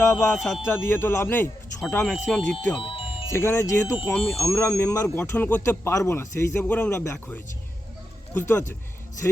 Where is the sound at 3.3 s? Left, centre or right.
Left.